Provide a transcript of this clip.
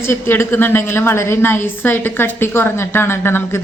ചെത്തിയെടുക്കുന്നുണ്ടെങ്കിലും വളരെ നൈസായിട്ട് കട്ടി കുറഞ്ഞിട്ടാണ് കേട്ടോ നമുക്ക്.